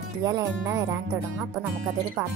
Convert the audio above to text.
പറ്റിയാൽ എണ്ണ വരാൻ തുടങ്ങും. അപ്പോൾ നമുക്കതൊരു